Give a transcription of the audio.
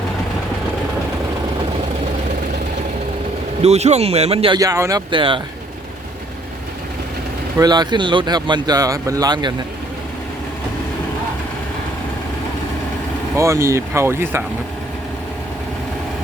ดูช่วงเหมือนมันยาวๆนะครับ แต่ เวลาขึ้นรถครับ มันจะ balance กันนะ เพราะว่ามีเพลาที่3ครับ